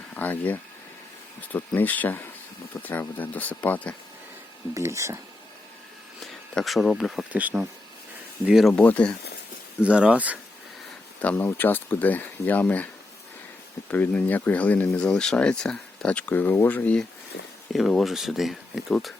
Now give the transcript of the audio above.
А є ось тут нижче, бо тут треба буде досипати більше. Так що роблю фактично дві роботи за раз. Там на участку, де ями, відповідно, ніякої глини не залишається. Тачкою вивожу її і вивожу сюди. І тут.